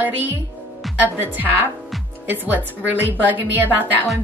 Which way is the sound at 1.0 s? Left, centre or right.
Right.